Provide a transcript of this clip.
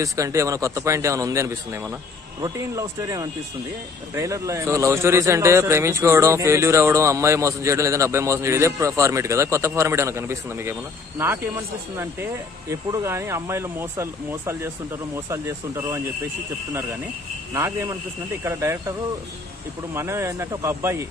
కంటే ఏమైనా కొత్త పాయింట్ ఏమైనా ఉంది అనిపిస్తుంది ఏమన్నా? Routine love story అనిపిస్తుంది ట్రైలర్ లో. So love stories అంటే ప్రేమించుకోవడం, ఫెయిల్యూర్ అవ్వడం, అమ్మాయి మోసం చేయడం, లేదంటే అబ్బాయి మోసం చేయడం, ఇదే ఫార్మేట్ కదా. కొత్త ఫార్మేట్ ఏమైనా కనిపిస్తుందా మీకు ఏమన్నా? నాకేమనిపిస్తుంది అంటే ఎప్పుడు కానీ అమ్మాయిలు మోసాలు చేస్తుంటారు అని చెప్పేసి చెప్తున్నారు. కానీ నాకేమనిపిస్తుంది అంటే ఇక్కడ డైరెక్టర్ ఇప్పుడు మనం ఏంటంటే ఒక అబ్బాయి.